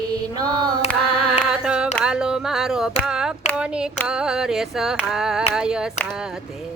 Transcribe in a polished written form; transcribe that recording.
નો સાથ. વાલો મારો ભક્તોની કરે સહાય, સાથે.